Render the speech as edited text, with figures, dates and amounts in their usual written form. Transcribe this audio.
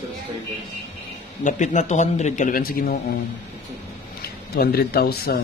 Lapit na 200 kaluyan sa Ginoo. 200,000.